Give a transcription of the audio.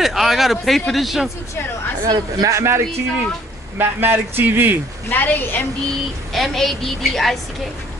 Oh, I gotta pay for this show. YouTube channel. I gotta Matt Maddick TV. Matt Maddick TV. Maddick M D M A D D I C K.